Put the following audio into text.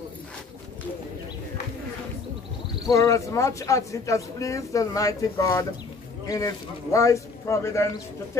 For as much as it has pleased Almighty God in his wise providence to take